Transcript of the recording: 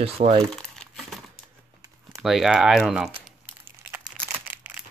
Just like I don't know.